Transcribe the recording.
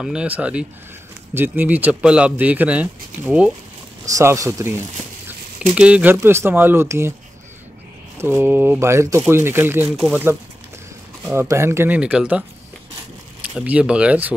सामने सारी जितनी भी चप्पल आप देख रहे हैं वो साफ़ सुथरी हैं, क्योंकि ये घर पे इस्तेमाल होती हैं, तो बाहर तो कोई निकल के इनको मतलब पहन के नहीं निकलता। अब ये बग़ैर।